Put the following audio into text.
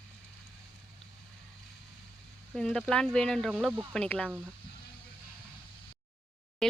இந்த plant வேணுன்றவங்களும் book பண்ணிக்கலாங்கண்ணா.